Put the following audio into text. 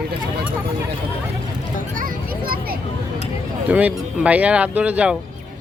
তুমি ভাইয়ার হাত ধরে যাও।